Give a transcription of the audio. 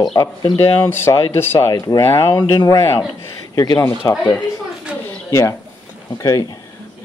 Up and down, side to side, round and round. Here, get on the top there. Yeah. Okay.